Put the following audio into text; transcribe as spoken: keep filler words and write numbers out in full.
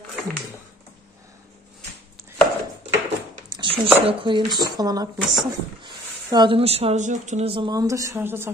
Şunu içine koyayım, su falan akmasın. Radyomun şarjı yoktu ne zamandır. Şarja tak.